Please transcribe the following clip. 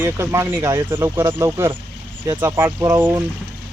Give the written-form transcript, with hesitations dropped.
एकच मागणी का याचं लवकरात लवकर याचा पाठपुरावा होऊन.